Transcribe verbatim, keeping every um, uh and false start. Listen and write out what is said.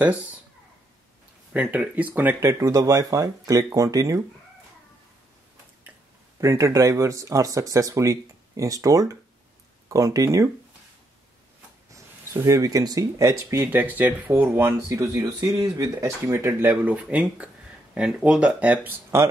Yes. Printer is connected to the Wi-Fi. Click continue. Printer drivers are successfully installed. Continue. So here we can see H P DeskJet four one zero zero series with estimated level of ink, and all the apps are